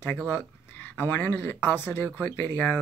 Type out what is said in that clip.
Take a look. I wanted to also do a quick video.